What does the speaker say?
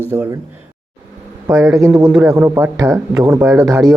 বুঝতে পারবেন। পায়রাটা কিন্তু বন্ধুরা এখনও পাঠা, যখন পায়রাটা ধাড়ি।